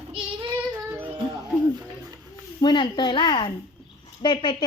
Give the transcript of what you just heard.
มื้อนั้นเตยล่าอั่น ได้ไปเต้น